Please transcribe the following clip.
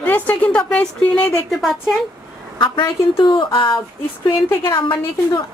অ্যাড্রেসটা কিন্তু আপনারা স্ক্রিনেই দেখতে পাচ্ছেন। আপনারা কিন্তু স্ক্রিন থেকে নাম্বার নিয়ে কিন্তু।